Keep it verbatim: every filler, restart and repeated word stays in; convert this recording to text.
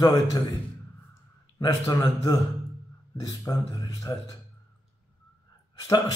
Zovete vi? Nešto na D, dispenderi, šta je to? Šta,